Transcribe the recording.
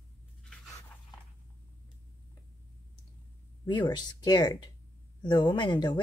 We were scared. The woman in the